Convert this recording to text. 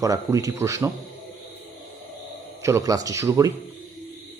করা 20টি প্রশ্ন। চলো ক্লাসটি শুরু করি।